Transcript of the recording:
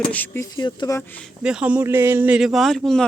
Kuruş bir fiyatı var ve hamur leğenleri var. Bunlar.